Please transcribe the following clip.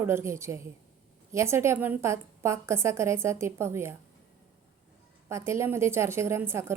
Powder घ्यायची आहे. यासाठी आपण पाक कसा करायचा ते पाहूया. पातेल्यामध्ये 400 ग्रॅम साखर.